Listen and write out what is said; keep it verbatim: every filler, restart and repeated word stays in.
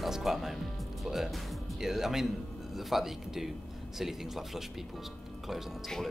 That was quite a moment. But um, yeah, I mean, the fact that you can do silly things like flush people's clothes on the toilet.